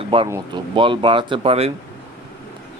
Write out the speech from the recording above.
একবার মতো বল বাড়াতে পারেন।